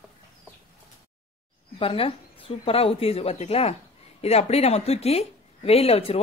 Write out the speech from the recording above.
பாருங்க, சூப்பராக ஊற்றி பார்த்துக்கலாம். இதை அப்படியே நம்ம தூக்கி வெயிலில் வச்சுருவோம்.